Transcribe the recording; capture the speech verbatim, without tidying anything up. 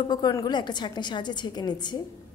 উপকরণগুলো একটা ছাঁকনির সাহায্যে ছেঁকে নিচ্ছি।